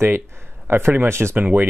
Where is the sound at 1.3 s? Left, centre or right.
Right.